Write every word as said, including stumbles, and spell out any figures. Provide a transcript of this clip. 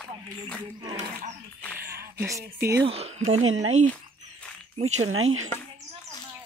Les pido, denle like, mucho like.